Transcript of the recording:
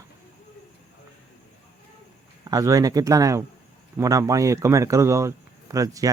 આ જોઈને કેટલાને મોઢામાં પાણી, કમેન્ટ કરજો ફરજિયાત.